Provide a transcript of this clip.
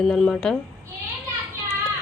అనమాట.